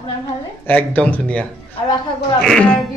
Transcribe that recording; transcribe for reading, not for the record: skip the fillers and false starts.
আপোনাৰ ভালনে? একদম ধুনীয়া। আৰু আশা কৰোঁ আপোনাৰ।